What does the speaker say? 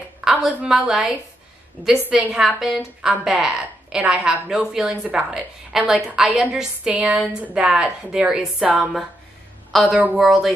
I'm living my life. This thing happened. I'm bad. And I have no feelings about it. And like, I understand that there is some otherworldly